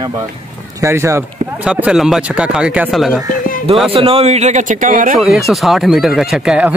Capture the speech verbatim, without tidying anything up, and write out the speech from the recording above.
शारी साहब, सबसे लंबा छक्का खा के कैसा लगा? दो सौ नौ मीटर का छक्का मारा। एक सौ साठ मीटर का छक्का है।